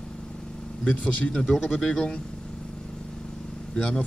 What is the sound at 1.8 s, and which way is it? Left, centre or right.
Speech, left.